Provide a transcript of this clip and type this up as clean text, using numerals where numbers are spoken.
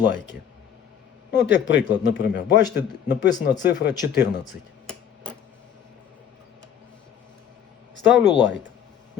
Лайки. Ну, от як приклад, наприклад, бачите, написана цифра 14. Ставлю лайк.